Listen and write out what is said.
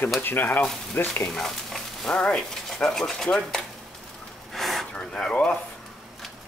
And let you know how this came out. All right, that looks good. Turn that off.